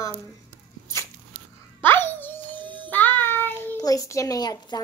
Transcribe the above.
Bye. Bye. Please give me a thumbs.